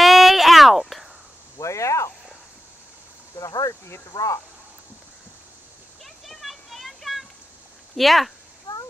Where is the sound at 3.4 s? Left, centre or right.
Left.